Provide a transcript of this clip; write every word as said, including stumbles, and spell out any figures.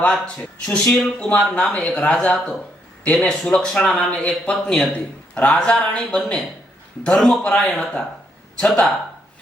વાત છે. સુશીલ કુમાર નામે એક રાજા હતો. તેને સુલક્ષણા નામે એક પત્ની હતી. રાજા રાણી બંને ધર્મપરાયણ હતા, છતાં.